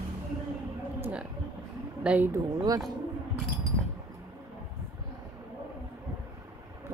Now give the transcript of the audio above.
Đấy, đầy đủ luôn.